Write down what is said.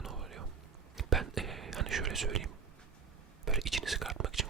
Ne oluyor? Ben hani şöyle söyleyeyim. Böyle içinizi karartmak için.